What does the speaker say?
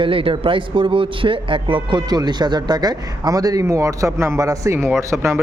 এটার প্রাইস পড়বে হচ্ছে 1,40,000 টাকায়। আমাদের imo WhatsApp number আছে, imo WhatsApp number.